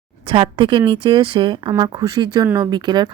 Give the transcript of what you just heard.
ছাদ থেকে নিচে এসে আমার খুশির জন্য বিকেলের।